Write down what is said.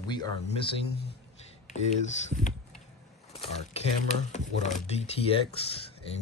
We are missing is our camera with our VTX, and